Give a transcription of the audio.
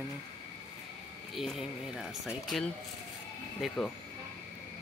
ये है मेरा साइकिल, देखो।